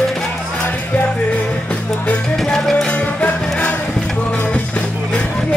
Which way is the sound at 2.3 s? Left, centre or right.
Centre.